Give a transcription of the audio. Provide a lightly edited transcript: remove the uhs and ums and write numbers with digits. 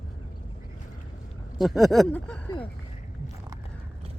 Ne yapıyor?